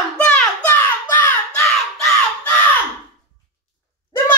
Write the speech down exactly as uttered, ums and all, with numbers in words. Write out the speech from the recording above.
Bam, bam, bam, bam, bam, bam, bam. The